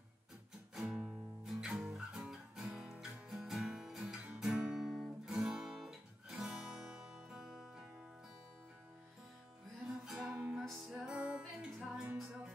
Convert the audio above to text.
When I find myself in times of